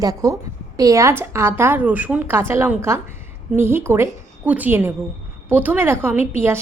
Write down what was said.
দেখো পেঁয়াজ, আদা, রসুন, কাঁচা লঙ্কা মিহি করে কুচিয়ে নেব। প্রথমে দেখো আমি পেঁয়াজ।